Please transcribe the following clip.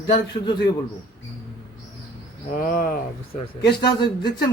Direct সূর্য থেকে বলবো। ও, বুঝতে পারছি। কেসটা দেখছেন?